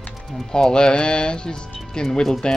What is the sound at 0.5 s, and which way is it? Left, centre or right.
Speech, centre.